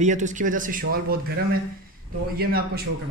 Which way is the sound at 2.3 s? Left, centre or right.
Right.